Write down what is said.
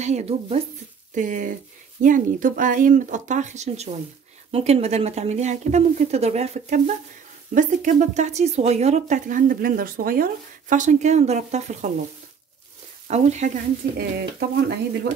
يا دوب بس يعني تبقى إيه متقطعه خشن شوية. ممكن بدل ما تعمليها كده ممكن تضربيها في الكبه، بس الكبه بتاعتي صغيرة، بتاعت ال hand blender صغيرة، فعشان كده أنا ضربتها في الخلاط. أول حاجة عندي طبعا اهي دلوقتي.